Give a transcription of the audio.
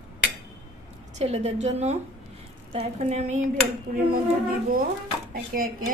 ছেলেদের জন্য। তা এখন আমি ভেলপুরির মধ্যে দিব একে একে।